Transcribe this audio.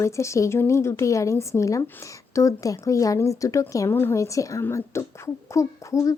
সেই জন্যেই দুটো ইয়াররিংস নিলাম। তো দেখো ইয়াররিংস দুটো কেমন হয়েছে, আমার তো খুব খুব খুবই।